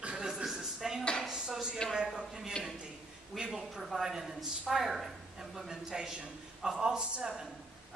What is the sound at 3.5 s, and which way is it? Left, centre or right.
A man's voice, centre.